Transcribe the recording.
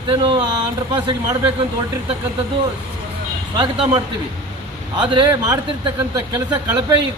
ಏನು under pass ಮಾಡಬೇಕು ಅಂತ ಹೊರಟಿರ್ತಕ್ಕಂಥದ್ದು ಸ್ವಾಗತ ಮಾಡ್ತೀವಿ. ಆದರೆ ಮಾಡ್ತಿರ್ತಕ್ಕಂಥ ಕೆಲಸ ಕಳಪೆ.